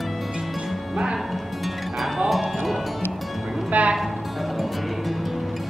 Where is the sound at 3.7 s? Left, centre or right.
Right.